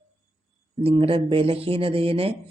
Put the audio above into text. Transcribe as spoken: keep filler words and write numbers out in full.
നിങ്ങളുടെ ബലഹീനതയെ.